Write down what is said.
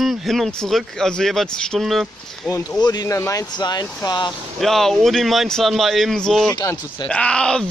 Hin und zurück, also jeweils eine Stunde. Und Odin, dann meinst du einfach. Ja, Odin meinte dann mal eben so. Krieg anzusetzen. Ja,